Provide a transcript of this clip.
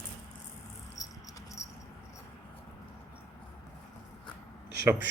Şap.